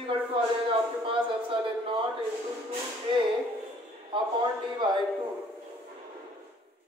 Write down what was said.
Equal to आ जाएगा आपके पास epsilon naught into 2A upon d by 2।